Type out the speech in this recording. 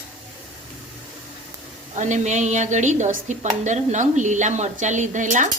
અને મેં અહીંયા આગળ 10થી 15 નંગ લીલા મરચાં લીધેલા.